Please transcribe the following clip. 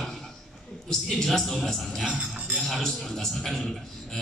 Mestinya jelas dong dasarnya, dia harus berdasarkan.